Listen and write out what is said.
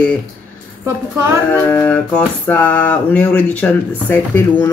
Popcorn. Costa 1,17 € l'uno.